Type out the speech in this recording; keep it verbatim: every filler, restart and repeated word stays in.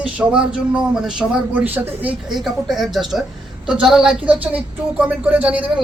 সবার জন্য, মানে সবার বডির সাথে এই এই কাপড়টা অ্যাডজাস্ট হয়। তো যারা লাইভটি দেখছেন একটু কমেন্ট করে জানিয়ে দেবেন।